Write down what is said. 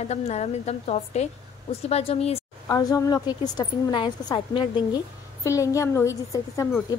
एकदम नरम एकदम सॉफ्ट है। उसके बाद जो हम ये और जो हम लौकी की स्टफिंग बनाए इसको साइड में रख देंगे। फिर लेंगे हम लोई, जिस तरीके से हम रोटी।